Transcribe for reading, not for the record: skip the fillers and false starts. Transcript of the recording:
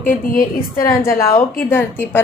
के दिए इस तरह जलाओ कि धरती पर।